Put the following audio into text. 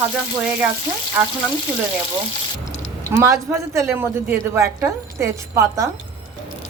ভাজা হয়ে গেছে, এখন আমি তুলে নেব। মাছ ভাজা তেলের মধ্যে দিয়ে দেবো একটা তেজপাতা।